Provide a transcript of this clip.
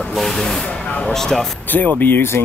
Loading more stuff. Today we'll be using